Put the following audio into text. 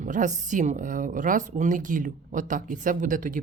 Раз 7 раз у неділю. Отак. І це буде тоді.